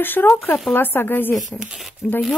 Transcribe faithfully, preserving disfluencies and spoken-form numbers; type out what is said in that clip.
Широкая полоса газеты дает